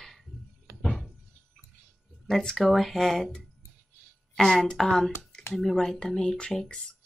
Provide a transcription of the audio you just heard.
Let's go ahead and let me write the matrix.